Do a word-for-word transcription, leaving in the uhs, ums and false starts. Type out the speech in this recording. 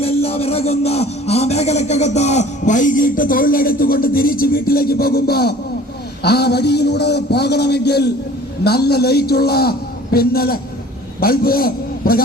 എല്ലാം ഇറങ്ങുന്ന ആ മേഖലക്കകത്ത് വൈകിട്ട് തൊഴിലെടുത്തുകൊണ്ട് തിരിച്ച് വീട്ടിലേക്ക് പോകുമ്പോ ആ വഴിയിലൂടെ പോകണമെങ്കിൽ നല്ല ലൈറ്റുള്ള പിന്നെ ബൾബ്.